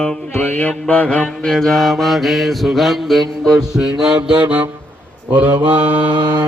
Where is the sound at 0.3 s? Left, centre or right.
Left.